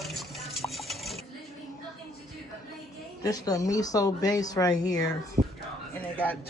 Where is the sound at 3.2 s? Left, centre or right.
Centre.